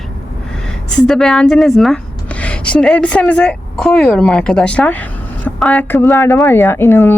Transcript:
Siz de beğendiniz mi? Şimdi elbisemizi koyuyorum arkadaşlar. Ayakkabılar da var ya, inanılmaz.